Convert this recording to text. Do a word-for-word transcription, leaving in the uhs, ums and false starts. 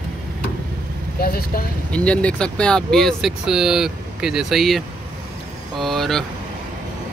क्या सिस्टम है? इंजन देख सकते हैं आप, B S six के जैसा ही है। और।